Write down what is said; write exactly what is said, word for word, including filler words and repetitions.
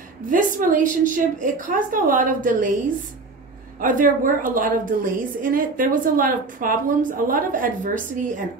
This relationship, it caused a lot of delays, or there were a lot of delays in it. There was a lot of problems, a lot of adversity and